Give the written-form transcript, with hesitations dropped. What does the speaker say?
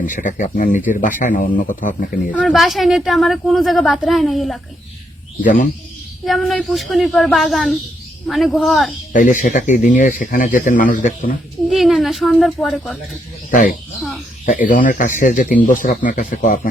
সেটা কি আপনার নিজের বাসায় না অন্য কোথাও আপনাকে নিয়ে যেত? আমার বাসায় নিতে আমার কোনো জায়গা বাতরা হয় না এই এলাকায়। যেমন? যেমন ওই পুষ্কনির পর বাগান, মানে ঘর। তাইলে সেটা কি দিনে সেখানে যেতেন, মানুষ দেখতো না? দিনে না, সন্ধ্যার পরে করতো। তাই? হ্যাঁ। তা এ ধরনের কাজ সে যে 3 বছর আপনার কাছে আপনার।